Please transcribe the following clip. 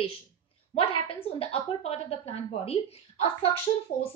What happens on the upper part of the plant body? A suction force